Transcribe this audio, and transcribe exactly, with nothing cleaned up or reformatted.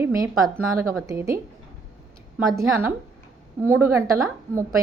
మే పద్నాలుగవ తేదీ మధ్యాహ్నం మూడు గంటల ముప్పై.